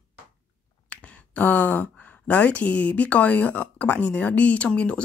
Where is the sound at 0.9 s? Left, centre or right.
Left.